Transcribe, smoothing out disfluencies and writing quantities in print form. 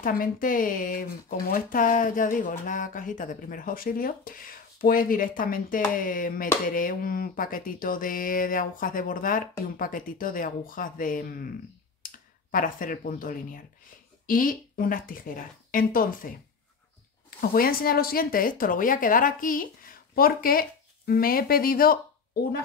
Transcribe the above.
Directamente, como esta, ya digo, es la cajita de primeros auxilios, pues directamente meteré un paquetito de agujas de bordar y un paquetito de agujas para hacer el punto lineal y unas tijeras. Entonces, os voy a enseñar lo siguiente. Esto lo voy a quedar aquí porque me he pedido unas